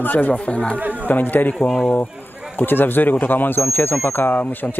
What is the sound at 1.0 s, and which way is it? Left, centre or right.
Speech, left.